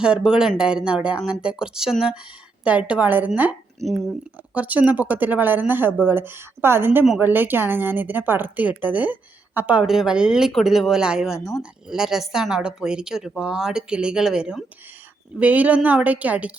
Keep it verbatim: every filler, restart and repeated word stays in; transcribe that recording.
ഹെർബുകളുണ്ടായിരുന്നു അവിടെ, അങ്ങനത്തെ കുറച്ചൊന്ന് ഇതായിട്ട് വളരുന്ന, കുറച്ചൊന്ന് പൊക്കത്തിൽ വളരുന്ന ഹെർബുകൾ. അപ്പോൾ അതിന്റെ മുകളിലേക്കാണ് ഞാൻ ഇതിനെ പടർത്തി വിട്ടത്. അപ്പോൾ അവിടെ ഒരു വള്ളിക്കുടിൽ പോലെ ആയി വന്നു. നല്ല രസമാണ് അവിടെ പോയിരിക്കാൻ. ഒരുപാട് കിളികൾ വരും. വെയിലൊന്നും അവിടേക്ക് അടി.